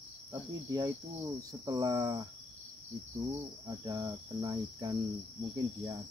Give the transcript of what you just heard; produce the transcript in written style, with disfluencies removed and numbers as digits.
Tapi dia itu setelah itu ada kenaikan, mungkin dia.